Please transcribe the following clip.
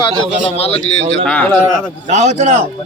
मालक. हा. गावाचं नाव.